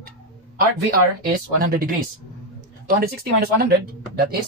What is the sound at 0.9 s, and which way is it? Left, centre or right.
Speech, right.